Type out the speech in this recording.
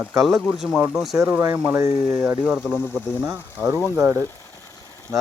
கள்ளக்குறிச்சி மாவட்டம் சேர்வராயன் மலை அடிவாரத்தில் வந்து பார்த்திங்கன்னா அருவங்காடு. இந்த